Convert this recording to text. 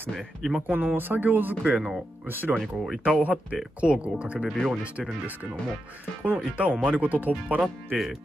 ね、今この作業机の後ろにこう板を張って工具をかけれるようにしてるんですけども、この板を丸ごと取っ払って、